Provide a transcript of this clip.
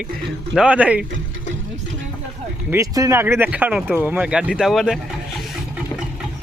જવા દઈ. મિસ્ત્રીને આગળ દેખાણું હતું, અમે ગાડી તો આવવા દે.